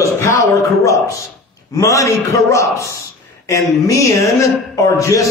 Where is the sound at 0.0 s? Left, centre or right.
Centre.